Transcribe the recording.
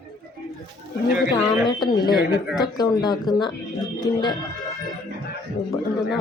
പിന്നെ ഇത് രാമേട്ടനില്ലേ, വിത്തൊക്കെ ഉണ്ടാക്കുന്ന വിത്തിന്റെ എന്താ.